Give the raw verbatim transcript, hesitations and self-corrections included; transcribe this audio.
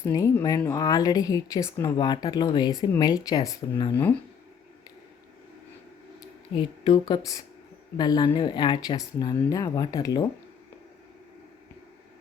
నేను already heat చేసుకున్న వాటర్లో వేసి మెల్ట్ చేస్తున్నాను. ఈ టూ కప్స్ బెల్లాన్ని యాడ్ చేస్తున్నానండి ఆ వాటర్లో.